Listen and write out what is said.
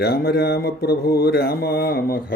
രാമ രാമ പ്രഭോ രാമ.